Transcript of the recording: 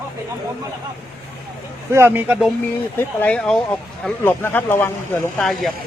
เสื้อมีกระดุมมีซิปอะไรเอาหลบนะครับ ระวังเผื่อหลวงตาเหยียบ